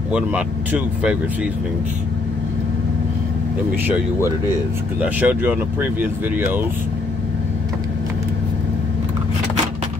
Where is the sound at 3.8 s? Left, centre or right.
Centre.